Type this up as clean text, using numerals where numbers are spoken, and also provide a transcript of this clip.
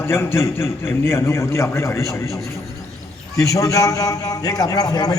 માધ્યમથી એમની અનુભૂતિ આપણે કરી શકીએ છીએ. કિશોરદા એક આપણા ફેમિલી.